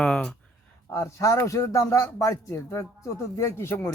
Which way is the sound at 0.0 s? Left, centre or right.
Centre.